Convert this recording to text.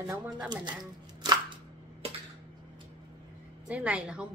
Nấu món đó mình ăn. Cái này là hôm.